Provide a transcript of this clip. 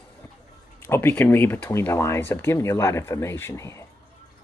Hope you can read between the lines. I've given you a lot of information here.